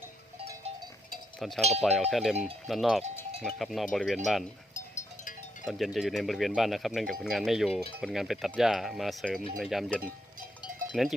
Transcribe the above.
ตอนเช้าก็ปล่อยออกแค่เล็มด้านนอกนะครับ นอกบริเวณบ้าน ตอนเย็นจะอยู่ในบริเวณบ้านนะครับ เนื่องจากคนงานไม่อยู่คนงานไปตัดหญ้ามาเสริมในยามเย็น เน้น